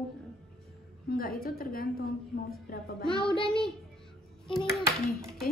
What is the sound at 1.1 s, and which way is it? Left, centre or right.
A woman's voice, left.